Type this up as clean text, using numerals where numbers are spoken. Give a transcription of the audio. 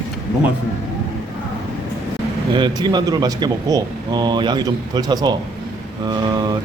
너무 맛있어요. 예, 튀김만두를 맛있게 먹고 양이 좀 덜 차서.